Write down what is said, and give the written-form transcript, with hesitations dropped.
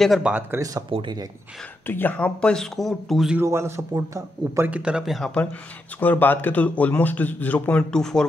अगर बात करें सपोर्ट एरिया की तो यहाँ पर इसको 20 वाला सपोर्ट था। ऊपर की तरफ यहाँ पर इसको अगर बात करें तो ऑलमोस्ट 0.24।